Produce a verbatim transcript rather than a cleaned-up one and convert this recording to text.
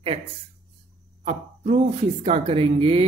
x. अब proof इसका करेंगे।